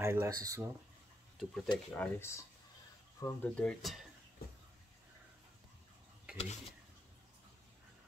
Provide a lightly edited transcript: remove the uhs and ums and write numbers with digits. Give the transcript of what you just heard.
Eyeglass as well to protect your eyes from the dirt. Okay.